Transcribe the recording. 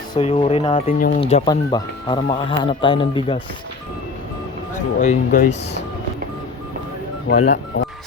Suyurin natin yung Japan ba para makahanap tayo ng bigas. So ayun guys. Wala.